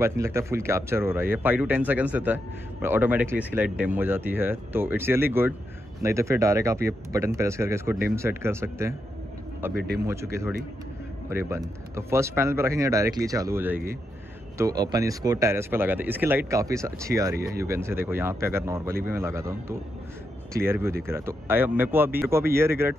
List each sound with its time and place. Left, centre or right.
0.0 s speech: centre
9.9 s speech: centre
20.5 s speech: centre